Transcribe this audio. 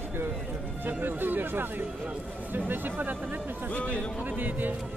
Je peux tout préparer. Mais j'ai pas d'internet, mais ça fait de trouver des.